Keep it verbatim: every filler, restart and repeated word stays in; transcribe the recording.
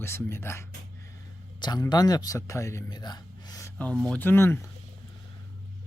보겠습니다. 장단엽 스타일입니다. 어, 모주는.